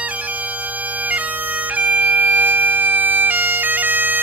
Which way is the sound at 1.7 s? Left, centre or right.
Right.